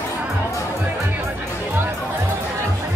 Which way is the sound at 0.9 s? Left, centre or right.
Right.